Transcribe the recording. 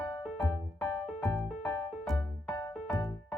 (no speech)